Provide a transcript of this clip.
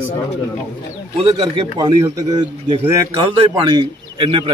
اوہدے کر کے پانی ہالے تک دکھ رہیا، کل دا ہی پانی اینے۔